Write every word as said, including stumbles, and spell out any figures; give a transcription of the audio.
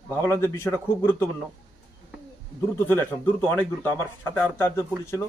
ভাবলাম যে বিষয়টা খুব গুরুত্বপূর্ণ, দ্রুত চলে আসলাম, দ্রুত, অনেক দ্রুত। আমার সাথে আর চারজন পুলিশ ছিল।